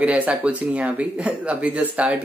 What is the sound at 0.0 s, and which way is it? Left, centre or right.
Speech, right.